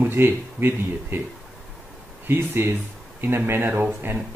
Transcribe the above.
मुझे वे दिए थे। He says in a manner of an